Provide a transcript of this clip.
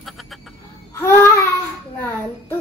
Hah, ngantuk.